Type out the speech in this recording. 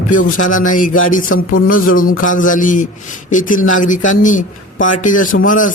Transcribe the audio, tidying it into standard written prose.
उपयोग झाला नाही. गाडी संपूर्ण जळून खाक झाली. येथील नागरिकांनी पहाटेच्या सुमारास.